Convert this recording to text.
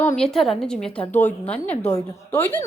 Tamam yeter anneciğim yeter. Doydun annem doydun. Doydun.